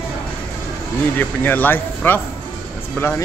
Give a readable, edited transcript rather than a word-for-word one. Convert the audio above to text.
Ni dia punya life raft sebelah ni.